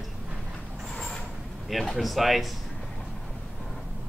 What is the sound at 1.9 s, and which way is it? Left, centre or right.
Speech, centre.